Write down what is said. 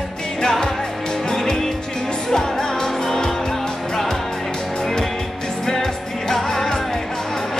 Deny. We need to swallow all our pride, leave this mess behind.